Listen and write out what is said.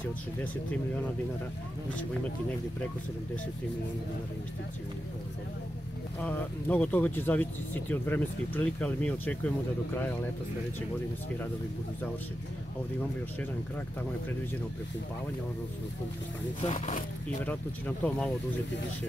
Od 63 miliona dinara, mi ćemo imati negde preko 73 miliona dinara investicije u ovoj godini. Mnogo toga će zavisiti od vremenskih prilika, ali mi očekujemo da do kraja leta sledeće godine svi radovi budu završeni. Ovde imamo još jedan krak, tamo je predviđeno prepumpavanje, odnosno pumpna stanica, i verovatno će nam to malo oduzeti više.